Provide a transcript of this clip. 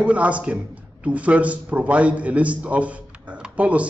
Will ask him to first provide a list of policies.